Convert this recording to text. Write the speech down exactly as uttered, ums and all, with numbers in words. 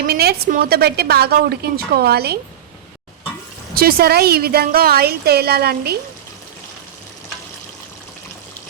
Minutes మూత పెట్టి బాగా ఉడికించుకోవాలి. చూసారా, ఈ విధంగా ఆయిల్ తేలాలండి.